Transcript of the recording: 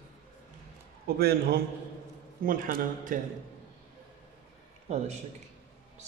وبينهم منحنى تاني هذا الشكل.